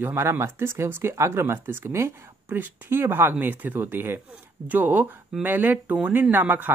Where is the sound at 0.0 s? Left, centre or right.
Right.